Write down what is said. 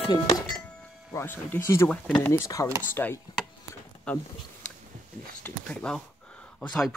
Right, so this is the weapon in its current state. And it's doing pretty well. I was hoping.